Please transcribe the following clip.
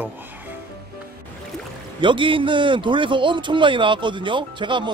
여기 있는 돌에서 엄청 많이 나왔거든요. 제가 한번.